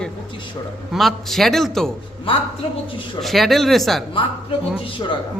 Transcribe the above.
2500 টাকা। স্যাডেল তো? মাত্র 2500 টাকা। Saddle racer. মাত্র 2500 টাকা।